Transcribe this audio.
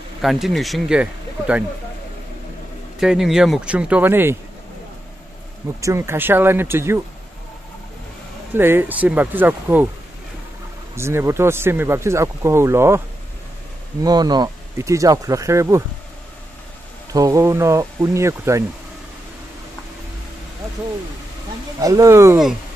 Continue shinike kutoani. Itehi ningu ye Mokokchung tovani. Mokokchung Khasha line ipichekeu. Tile Sümi Baptist Akukuhou, Zunheboto Sümi Baptist Akukuhou lo ngono itiji akhulo qhive pu thoghuno uniye kutoani. Hello.